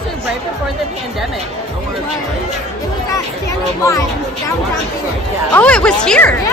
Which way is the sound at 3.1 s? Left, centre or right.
Centre.